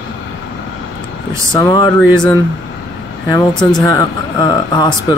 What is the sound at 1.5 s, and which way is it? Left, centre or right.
Speech, centre.